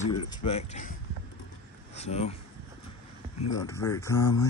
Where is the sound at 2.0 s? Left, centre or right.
Centre.